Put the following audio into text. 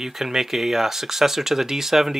You can make a successor to the D70